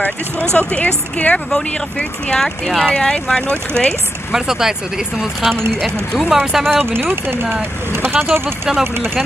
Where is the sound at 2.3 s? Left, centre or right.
Centre.